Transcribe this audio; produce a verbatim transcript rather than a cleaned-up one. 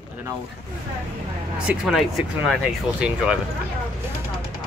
With an old six one eight six one nine H fourteen driver.